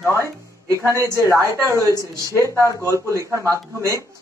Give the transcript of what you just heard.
নয়। এখানে যে রাইটার রয়েছে সে তার গল্প লেখার মাধ্যমে।